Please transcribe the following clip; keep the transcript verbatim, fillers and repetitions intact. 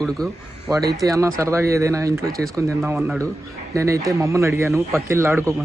కొడుకు వాడైతే అన్న సరదాగా ఏదైనా ఇంట్లో చేసుకుని తిందాం అన్నాడు. నేనైతే మా అమ్మని అడిగాను పక్కెళ్ళి ఆడుకోమని.